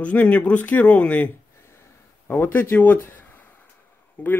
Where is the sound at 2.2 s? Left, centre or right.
Left.